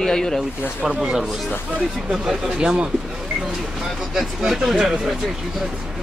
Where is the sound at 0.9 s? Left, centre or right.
Centre.